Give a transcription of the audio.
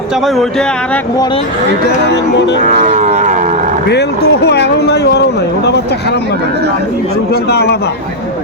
আচ্ছা ভাই, ওইটা আর এক মডেল, এটা আর এক মডেল। বেল তো আরও নাই, ওরও নাই, ওটা বাচ্চা খারাপ না ভাই, ওখানটা আলাদা।